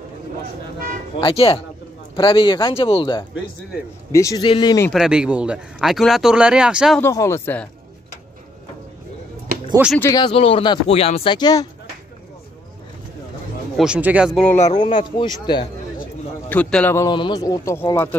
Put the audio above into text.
Aka, пробег i qancha bo'ldi? 550 ming. 550 ming пробег bo'ldi. Akkumulyatorlari yaxshi, xudo xolasa. Qo'shimcha gaz balon o'rnatib qo'yganmiz, aka. Qo'shimcha gaz ballonlari o'rnatib qo'yishibdi. To'rttala balonimiz o'rta holatda.